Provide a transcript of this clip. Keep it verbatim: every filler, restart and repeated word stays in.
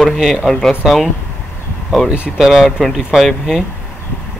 है अल्ट्रासाउंड और इसी तरह ट्वेंटी फाइव है।